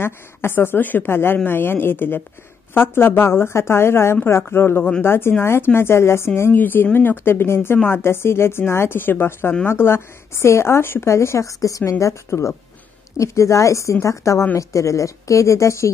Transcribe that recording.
Əsaslı şübhələr müəyyən edilib. Faktla bağlı Xətai rayon prokurorluğunda Cinayət Məcəlləsinin 120.1-ci maddəsi ilə cinayət işi başlanmaqla SA şübhəli şəxs qismində tutulub. İbtidai istintaq davam etdirilir. Qeyd edək ki,